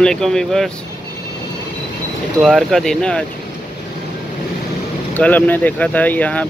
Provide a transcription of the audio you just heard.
अस्सलाम व्यूअर्स, इतवार का दिन है आज। कल हमने देखा था यहाँ।